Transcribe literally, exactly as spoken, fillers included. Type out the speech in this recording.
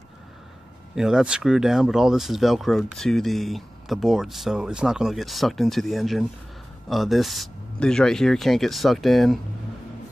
You know, that's screwed down, but all this is Velcroed to the, the board, so it's not gonna get sucked into the engine. Uh, this, these right here can't get sucked in.